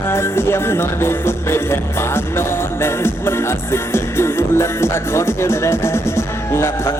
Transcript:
เสียมน้อยไปขุดไปแทงปางนอนแดงมันอาจสิเกิดอยู่และละครเอวแดง งัดทาง